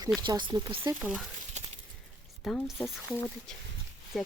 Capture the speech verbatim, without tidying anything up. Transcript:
Невчасно посипала. Там все сходить.